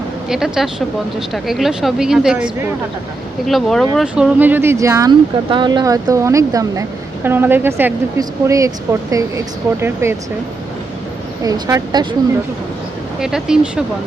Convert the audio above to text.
এটা 450 টাকা। এগুলো সবই কিন্তু এক্সপোর্ট। এগুলো বড় বড় শোরুমে যদি যান তাহলে হয়তো অনেক দাম নেয়, কারণ ওনাদের কাছে এক দু পিস করে এক্সপোর্টের পেয়েছে। এই শার্টটা সুন্দর, এটা 350।